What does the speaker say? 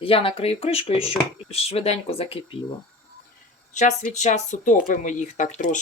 Я накрию кришкою, щоб швиденько закипіло. Час від часу топимо їх так трошки.